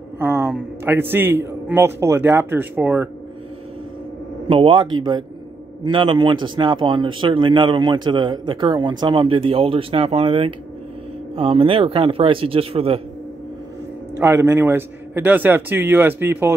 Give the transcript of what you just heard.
I can see multiple adapters for Milwaukee, but none of them went to Snap-on. There's certainly none of them went to the current one. Some of them did the older Snap-on, I think. And they were kind of pricey just for the item anyways. It does have two USB